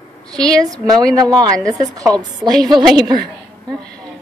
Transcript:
She is mowing the lawn. This is called slave labor.